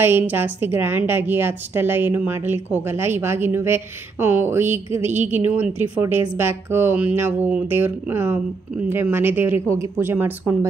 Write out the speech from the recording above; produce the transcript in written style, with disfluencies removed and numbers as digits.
ಏನು ಜಾಸ್ತಿ ಗ್ರ್ಯಾಂಡಾಗಿ ಅಷ್ಟೆಲ್ಲ ಏನು ಮಾಡಲಿಕ್ಕೆ ಹೋಗಲ್ಲ. ಇವಾಗಿನ್ನೂ ಈಗಿನ್ನೂ ಒಂದು 3-4 ಡೇಸ್ ಬ್ಯಾಕ್ ನಾವು ದೇವ್ರ ಅಂದರೆ ಮನೆ ದೇವ್ರಿಗೆ ಹೋಗಿ ಪೂಜೆ ಮಾಡಿಸ್ಕೊಂಡು.